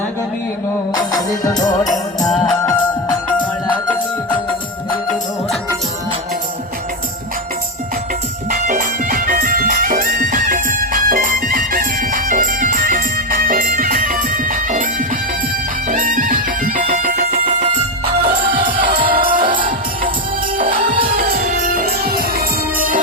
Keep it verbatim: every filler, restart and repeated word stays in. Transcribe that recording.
ನೀನು ತಿಳಿದು ನೋಡಣ್ಣ, ನಿನ್ನೊಳಗ ನೀನು ತಿಳಿದು ನೋಡಣ್ಣ.